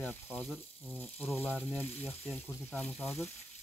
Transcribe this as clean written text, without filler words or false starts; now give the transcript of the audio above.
Hozir urug'larini ham u yoqda ham ko'rsatamiz hozir.